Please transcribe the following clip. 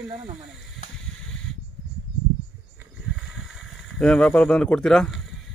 ಏನು ವ್ಯಾಪಾರ ಬಂದರೆ ಕೊಡ್ತೀರಾ?